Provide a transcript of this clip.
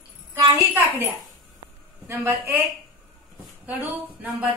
काही काकड्या. नंबर 1 कडू, नंबर.